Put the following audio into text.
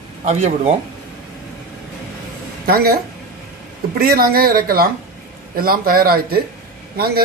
அவிய விடுவோம். நாங்கள் இப்படியே நாங்கள் இறக்கலாம். எல்லாம் தயாராகிட்டு நாங்கள்.